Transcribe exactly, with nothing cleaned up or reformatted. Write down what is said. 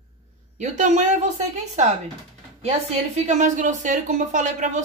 E o tamanho é você quem sabe. E assim, ele fica mais grosseiro, como eu falei pra vocês.